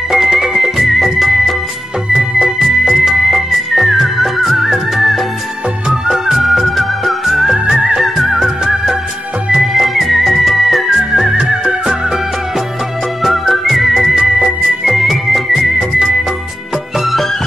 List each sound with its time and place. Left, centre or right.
0.1 s music: centre
2.9 s music: centre
7.5 s music: right
8.2 s music of bollywood: centre
9.5 s music: centre
11.0 s music: centre
13.2 s music: centre
17.0 s music: centre